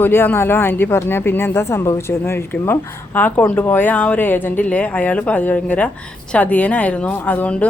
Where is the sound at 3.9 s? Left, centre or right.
Left.